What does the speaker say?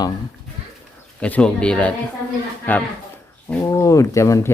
อง ก็โชคดีแล้ว ครับ โอ้ จะมัน